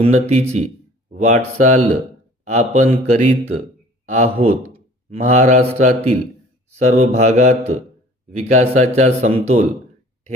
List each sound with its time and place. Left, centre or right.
0.0 s speech: right